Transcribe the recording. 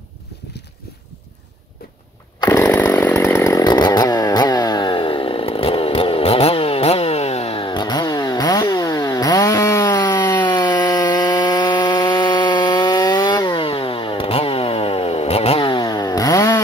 (no speech)